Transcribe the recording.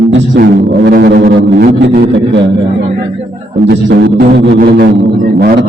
ಒಂದಿಷ್ಟು ಅವರವರವರ ಒಂದು ಯೋಗ್ಯತೆಗೆ ತಕ್ಕ ಒಂದಿಷ್ಟು ಉದ್ಯೋಗಗಳನ್ನು ಮಾಡ್ತಾ.